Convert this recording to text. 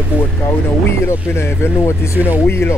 Boat, cause we no wheel up, you know. If you notice, we no wheel up.